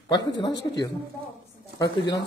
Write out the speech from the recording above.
Pode pedir, não discutir. Pode pedir, não.